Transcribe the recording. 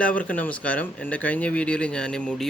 എല്ലാവർക്കും നമസ്കാരം. എന്റെ കഴിഞ്ഞ വീഡിയോയിൽ ഞാൻ മുടി